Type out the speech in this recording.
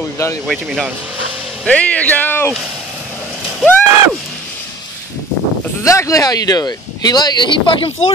We've done it way too many times. There you go! Woo! That's exactly how you do it. He fucking floored.